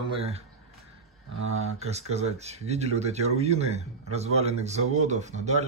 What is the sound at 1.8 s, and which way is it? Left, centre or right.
Speech, centre.